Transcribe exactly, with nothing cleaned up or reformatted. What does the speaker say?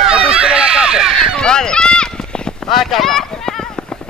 Te duci până la capăt. Hai! Hai, Carla!